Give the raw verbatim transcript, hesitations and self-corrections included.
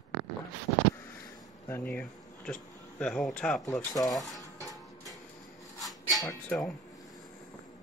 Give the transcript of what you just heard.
Then you just, the whole top lifts off, like so.